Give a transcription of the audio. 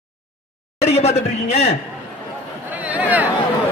வேடிக்கை பார்த்துட்டு இருக்கீங்க?